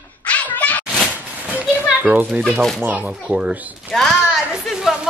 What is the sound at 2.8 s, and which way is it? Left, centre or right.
Speech, right.